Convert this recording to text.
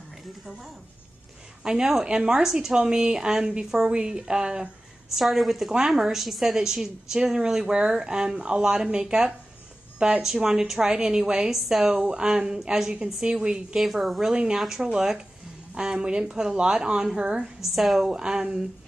I'm ready to go wow. I know, and Marcy told me before we started with the glamour, she said that she doesn't really wear a lot of makeup, but she wanted to try it anyway. So as you can see, we gave her a really natural look. We didn't put a lot on her. So.